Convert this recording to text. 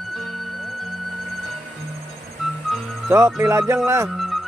Sok dilajeng lah.